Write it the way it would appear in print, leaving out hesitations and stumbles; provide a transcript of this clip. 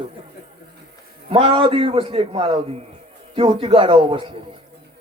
माळाव देवी बसली एक माळाव देवी, ती होती गाडावर बसलेली.